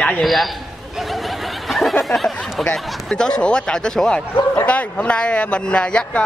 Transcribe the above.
Dạ nhiều vậy? Ok, đi chó sủa quá trời chó sủa rồi. Ok, hôm nay mình dắt.